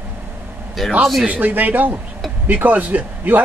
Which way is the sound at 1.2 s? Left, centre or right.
Right.